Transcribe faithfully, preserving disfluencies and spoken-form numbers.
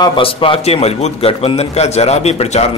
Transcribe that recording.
बसपा के मजबूत गठबंधन का जरा भी प्रचार।